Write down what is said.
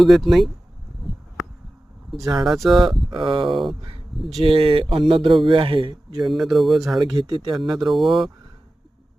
देत नाही. झाडाचं जे अन्नद्रव्य आहे, जे अन्नद्रव्य झाड घेते ते अन्नद्रव्य.